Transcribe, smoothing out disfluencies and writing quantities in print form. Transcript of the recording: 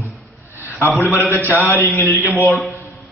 ആ പുളിമരത്തെ ചാരി ഇങ്ങനെ ഇരിക്കുമ്പോൾ